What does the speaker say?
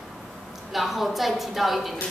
然后再提到一点，就是。